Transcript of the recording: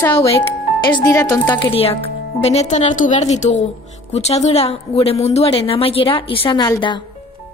Hauek ez dira tontakeriak, benetan hartu behar ditugu. Kutsadura gure munduaren amaiera izan ahal da.